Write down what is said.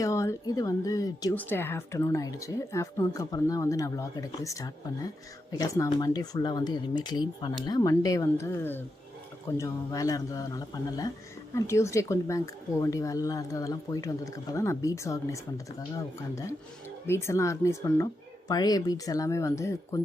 All, இது வந்து Tuesday afternoon ஆகிடுச்சு. ஆஃப்டர்நூனுக்கு அப்புறம் தான் வந்து நான் vlog எடுக்கவே ஸ்டார்ட் பண்ணேன். Because நான் மண்டே ஃபுல்லாக வந்து எதுவுமே க்ளீன் பண்ணலை. மண்டே வந்து கொஞ்சம் வேலை இருந்தது, அதனால் பண்ணலை. அண்ட் டியூஸ்டே கொஞ்சம் பேங்க்கு போக வேண்டிய வேலைலாம் இருந்தது, அதெல்லாம் போயிட்டு வந்ததுக்கப்புறம் தான் நான் பீட்ஸ் ஆர்கனைஸ் பண்ணுறதுக்காக உட்காந்தேன். பீட்ஸ் எல்லாம் ஆர்கனைஸ் பண்ணோம். பழைய பீட்ஸ் எல்லாமே வந்து கொஞ்சம்.